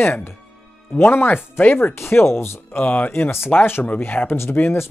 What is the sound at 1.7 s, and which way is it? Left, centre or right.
Speech, left.